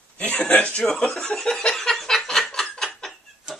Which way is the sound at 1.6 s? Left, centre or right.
Centre.